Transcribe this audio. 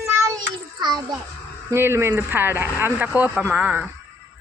నీళ్ళ మీద పాడ అంత కోపమా?